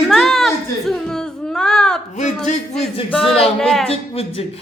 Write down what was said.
Ne yaptınız? Ne yaptınız? Vıcık vıcık Şilan, vıcık vıcık.